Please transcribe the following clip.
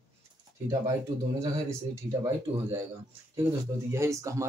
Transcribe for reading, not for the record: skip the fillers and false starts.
Theta by two दोनों जगह है, इसलिए theta by two हो जाएगा। ठीक है दोस्तों, तो यही इसका हमारा।